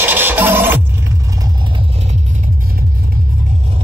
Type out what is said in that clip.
(no speech)